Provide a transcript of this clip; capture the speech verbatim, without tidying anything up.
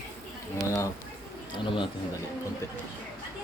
Mga ano ba natin, dali, konti.